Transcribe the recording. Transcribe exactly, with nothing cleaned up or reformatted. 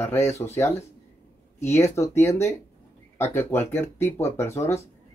Las redes sociales, y esto tiende a que cualquier tipo de personas.